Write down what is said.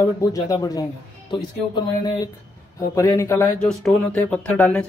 बहुत ज़्यादा बढ़ जाएंगे। तो इसके ऊपर मैंने एक पर्याय निकाला है, जो स्टोन होते हैं पत्थर डालने से।